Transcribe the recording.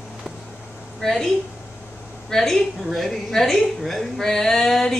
Ready? Ready? Ready. Ready? Ready. Ready.